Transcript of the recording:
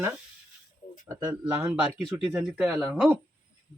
ना. आता लहान बारकी सुटी झाली तर आला हो.